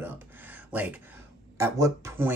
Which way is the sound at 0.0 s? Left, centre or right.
Centre.